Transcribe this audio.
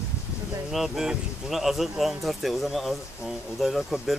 Муна аз затланы тарта, о заман будайлар кёп.